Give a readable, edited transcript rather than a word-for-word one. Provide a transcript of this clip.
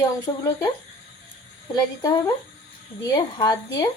অংশগুলোকে ফেলে দিতে হবে, দিয়ে হাত দিয়ে।